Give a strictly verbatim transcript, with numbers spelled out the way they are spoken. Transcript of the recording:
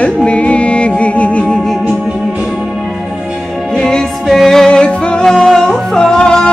Me. He's faithful.